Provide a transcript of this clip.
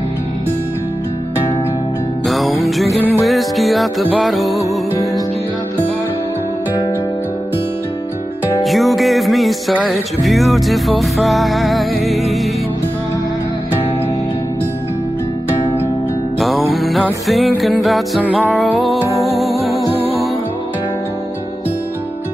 Now I'm drinking whiskey out the bottle. You gave me such a beautiful fright. Now I'm not thinking about tomorrow.